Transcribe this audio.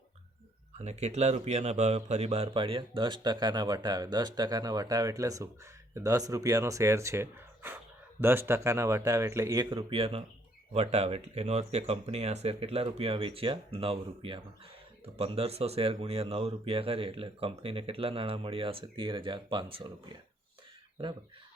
અને કેટલા રૂપિયાના ભાવે ફરી બહાર પાડ્યા? 10 ટકાના વટાવે. 10 ટકાના વટાવે એટલે શું? 10 રૂપિયાનો શેર છે, 10 ટકાના વટાવે એટલે 1 રૂપિયાનો વટાવે, એટલે એનો અર્થ કે કંપની આ શેર કેટલા રૂપિયા વેચ્યા? 9 રૂપિયામાં. તો 1500 શેર ગુણ્યા 9 રૂપિયા કરીએ એટલે કંપનીને કેટલા નાણાં મળ્યા હશે? 13,500 રૂપિયા, બરાબર.